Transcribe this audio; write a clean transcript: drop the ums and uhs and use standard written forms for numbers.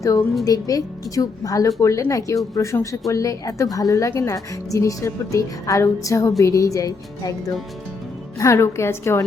তো দেখবে কিছু ভালো করলে না, কেউ প্রশংসা করলে এত ভালো লাগে না, জিনিসটার প্রতি আরও উৎসাহ বেড়েই যায় একদম। আর ওকে আজকে।